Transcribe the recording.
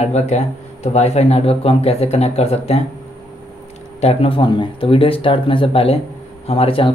Network है, तो wifi network को हम कैसे कनेक्ट कर सकते हैं टेक्नो फ़ोन में। तो वीडियो स्टार्ट करने से पहले हमारे चैनल।